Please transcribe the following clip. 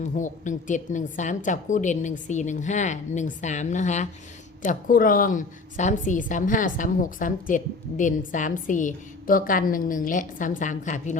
16 17 13 จับคู่เด่น 14 15 13 นะคะ จับคู่รอง 34 35 36 37 เด่น 34 ตัวกัน 11 และ 33 ค่ะพี่น้อง